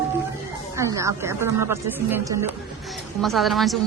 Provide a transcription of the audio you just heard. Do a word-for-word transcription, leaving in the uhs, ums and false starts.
അല്ല, ഓക്കെ. അപ്പോൾ നമ്മൾ പർച്ചേസിങ് കഴിഞ്ഞിട്ടുണ്ട്. ഉമ്മ സാധനം വാങ്ങിച്ചു.